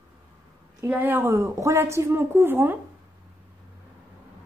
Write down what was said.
Il a l'air relativement couvrant.